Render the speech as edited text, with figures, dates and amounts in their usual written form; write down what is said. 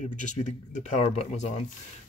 It would just be the power button was on.